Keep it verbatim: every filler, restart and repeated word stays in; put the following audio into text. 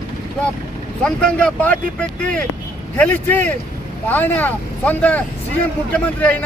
సొంతంగా పార్టీ పెట్టి గెలిచి ఆయన సొంత సీఎం, ముఖ్యమంత్రి అయిన.